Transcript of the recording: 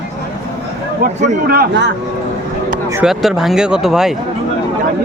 76 ভাঙ্গে কত ভাই?